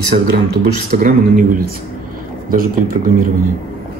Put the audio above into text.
50 грамм, то больше 100 грамм она не выльется, даже при программировании.